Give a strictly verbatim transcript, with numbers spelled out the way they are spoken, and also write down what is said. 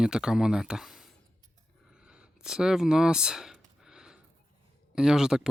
Така монета. Це в нас. Я вже так.